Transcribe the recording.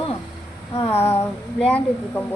விளையாண்டுட்டு இருக்கும்.